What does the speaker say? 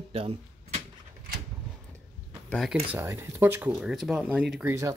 Done. Back inside. It's much cooler. It's about 90 degrees out.